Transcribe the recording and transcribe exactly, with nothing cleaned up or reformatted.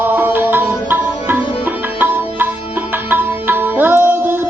હે.